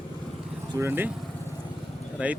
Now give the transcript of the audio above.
చూడండి. రైతు.